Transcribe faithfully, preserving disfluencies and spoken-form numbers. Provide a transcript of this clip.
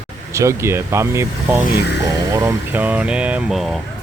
저기에 반미퐁 있고 오른편에 뭐.